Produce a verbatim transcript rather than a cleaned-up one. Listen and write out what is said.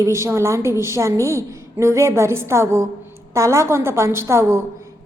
విషయం లాంటి విషయాన్ని నువ్వే భరిస్తావు, తలా కొంత పంచుతావు.